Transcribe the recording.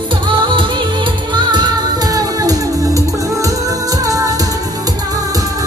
Gió miên man theo từng bước chân.